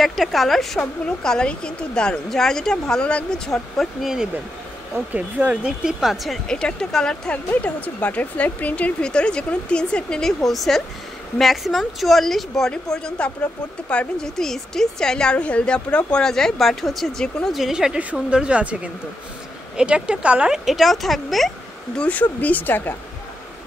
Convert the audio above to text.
একটা কালার, সবগুলো কালারই কিন্তু দারুণ। যার যেটা ভালো লাগবে ঝটপট নিয়ে নেবেন। ওকে ভিউয়ার, দেখতেই পাচ্ছেন এটা একটা কালার থাকবে, এটা হচ্ছে বাটারফ্লাই প্রিন্টের ভিতরে। যে কোনো 3 সেট নিলেই wholesale, maximum 44 body পর্যন্ত আপনারা পড়তে পারবেন। যেহেতু স্টিচ, চাইলে আরও হেলদি আপুরাও পরা যায়, বাট হচ্ছে যে কোনো জিনিস একটা সৌন্দর্য আছে কিন্তু। এটা একটা কালার, এটাও থাকবে 220 টাকা।